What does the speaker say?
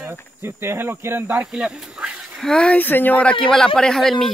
Si ustedes se lo quieren dar, que le... Ay, señor, aquí va la pareja del millón.